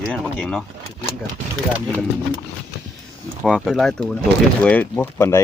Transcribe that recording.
เด้อปลาเข็งเนาะ กินกับด้วยกัน คอก็ หลายตัวนะ ตัวสวยๆ บ่ปานใด